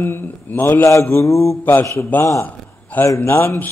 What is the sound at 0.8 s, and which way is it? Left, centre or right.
Mantra, left.